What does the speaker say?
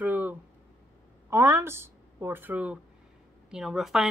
Through arms or through, you know, refining.